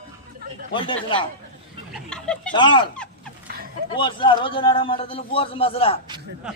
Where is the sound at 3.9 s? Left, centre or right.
Centre.